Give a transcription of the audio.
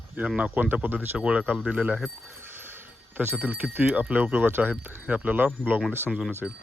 यांना कोणत्या पद्धतीच्या गोळ्या काल दिलेल्या आहेत, त्याच्यातील किती आपल्या उपयोगाच्या आहेत हे आपल्याला ब्लॉगमध्ये समजूनच येईल.